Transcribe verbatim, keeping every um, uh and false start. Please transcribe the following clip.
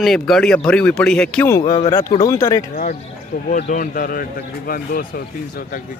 गाड़ी अब भरी हुई पड़ी है, क्यों रात को डाउन था रेट? रात को बहुत डाउन था रेट, तकरीबन दो सौ तीन सौ तक।